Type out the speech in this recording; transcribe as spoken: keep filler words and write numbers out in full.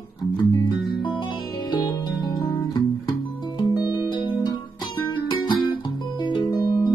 (no speech)